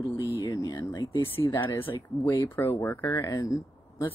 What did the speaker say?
Union. Like, they see that as like way pro worker, and let's